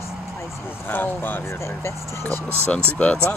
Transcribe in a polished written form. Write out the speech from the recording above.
A couple of sunspots.